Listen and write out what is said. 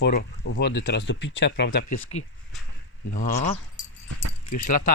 Sporo wody teraz do picia, prawda, pieski? No, już lata.